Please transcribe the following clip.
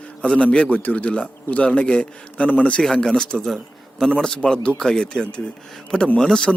ಅದು ನಮಗೆ ಗೊತ್ತಿರೋದಿಲ್ಲ. ಉದಾಹರಣೆಗೆ, ನನ್ನ ಮನಸ್ಸಿಗೆ ಹಂಗೆ ಅನಿಸ್ತದ, ನನ್ನ ಮನಸ್ಸು ಭಾಳ ದುಃಖ ಆಗೈತಿ ಅಂತೀವಿ. ಬಟ್ ಮನಸ್ಸು.